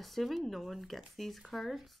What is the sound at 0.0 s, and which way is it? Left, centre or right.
Speech, centre.